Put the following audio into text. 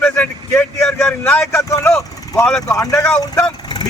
President KTR గారి నాయకత్వంలో వాళ్ళకు అండగా ఉంటాం.